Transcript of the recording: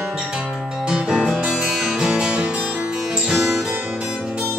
(no speech)